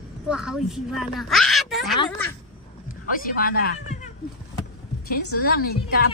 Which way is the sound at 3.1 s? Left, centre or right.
Left.